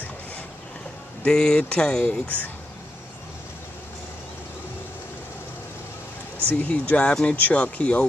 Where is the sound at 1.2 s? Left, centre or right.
Centre.